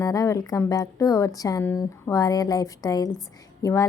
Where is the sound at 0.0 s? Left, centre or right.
Centre.